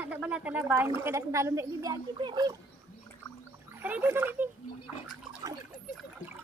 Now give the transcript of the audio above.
Da bala talaba, hindi ka da sa dalom, di, di, di, di, di. Dali, di, dali, di.